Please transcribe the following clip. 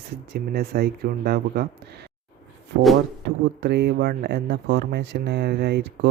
Jiménez ആയിരിക്കും ഉണ്ടാവുക. 4-2-3-1 എന്ന ഫോർമേഷനിലായിരിക്കും.